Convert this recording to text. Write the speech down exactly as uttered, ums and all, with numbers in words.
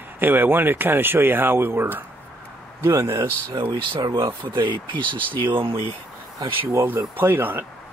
Anyway, I wanted to kind of show you how we were doing this. Uh, we started off with a piece of steel and we actually welded a plate on it.